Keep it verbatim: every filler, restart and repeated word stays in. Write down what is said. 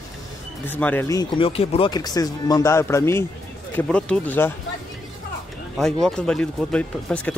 Desse amarelinho, comeu, quebrou aquele que vocês mandaram pra mim. Quebrou tudo já. Ai, o óculos mais lindo que o outro, mas parece que é